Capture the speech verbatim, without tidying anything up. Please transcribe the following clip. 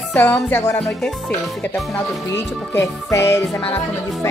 Estamos e agora anoiteceu. Fica até o final do vídeo, porque é férias, é maratona de férias.